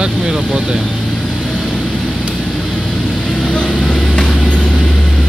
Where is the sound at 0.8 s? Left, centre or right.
Left.